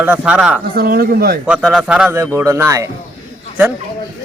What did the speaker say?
সারা। আসসালামু আলাইকুম ভাই। কথাটা সারা যে বউটা নাই, বুঝছেন?